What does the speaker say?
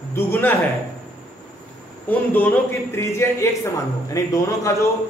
दुगुना है, उन दोनों की त्रिज्या एक समान हो, यानी दोनों का जो